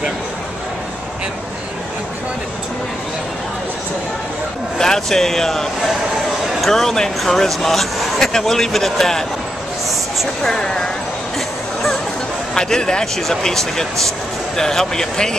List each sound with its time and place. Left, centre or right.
4.7 s speech: centre
10.5 s speech: centre
12.5 s speech: centre